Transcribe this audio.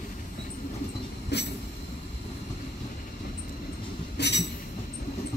(no speech)